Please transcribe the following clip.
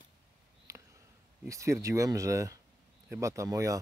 I stwierdziłem, że chyba ta moja